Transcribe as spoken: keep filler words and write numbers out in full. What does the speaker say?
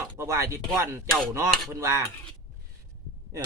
เพราะว่าทิดพรเจ้าเนาะเพิ่นว่า